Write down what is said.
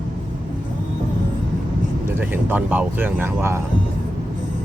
เดี๋ยวจะเห็นตอนเบาเครื่องนะว่า